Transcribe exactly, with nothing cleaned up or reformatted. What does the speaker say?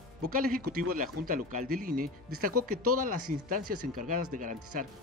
Vocal ejecutivo de la Junta Local del I N E, destacó que todas las instancias encargadas de garantizar